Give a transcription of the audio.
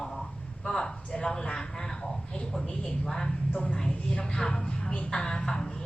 ก็จะลองล้างหน้าออกให้ทุกคนได้เห็นว่าตรงไหนที่ต้องทำมีตาฝั่งนี้